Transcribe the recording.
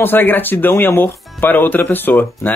Demonstrar gratidão e amor para outra pessoa, né?